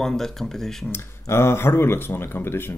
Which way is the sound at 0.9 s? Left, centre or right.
Left.